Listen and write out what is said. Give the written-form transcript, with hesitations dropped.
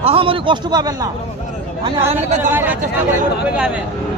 আহামরি কষ্ট পাবেন না, আমি আগামীকাল দাম করার চেষ্টা করবো।